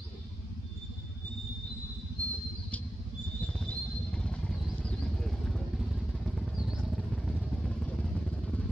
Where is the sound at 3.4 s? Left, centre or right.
Centre.